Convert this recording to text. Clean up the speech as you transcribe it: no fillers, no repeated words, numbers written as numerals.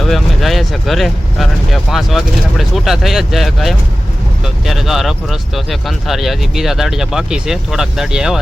હવે અમે જઈએ છીએ ઘરે, કારણ કે 5 વાગે એટલે આપણે છૂટા થઈ જ જાય કાયમ. તો અત્યારે તો આ રફ રસ્તો છે કંથારી, હજી બીજા દાડિયા બાકી છે, થોડાક દાડિયા આવ્યા.